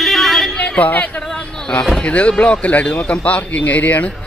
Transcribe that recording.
ഇത് ബ്ലോക്കല്ല, ഇത് മൊത്തം പാർക്കിംഗ് ഏരിയ ആണ്.